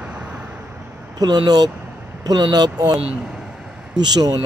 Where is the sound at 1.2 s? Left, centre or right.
Right.